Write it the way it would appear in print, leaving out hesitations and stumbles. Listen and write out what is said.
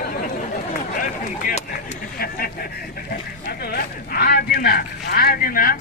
ಅದು ಆ ದಿನ.